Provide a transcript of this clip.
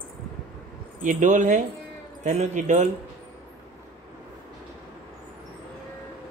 ये डोल है, तनु की डोल।